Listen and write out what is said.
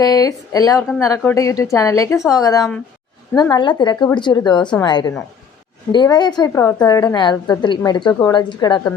Guys, എല്ലാവർക്കും നിറക്കൂട്ട് YouTube ചാനലിലേക്ക് സ്വാഗതം. ഇന്ന് നല്ല തിരക്ക് പിടിച്ചൊരു ദിവസമായിരുന്നു. DYFI പ്രവർത്തകരുടെ നേതൃത്വത്തിൽ മെഡിക്കൽ കോളേജിൽ കിടക്കുന്ന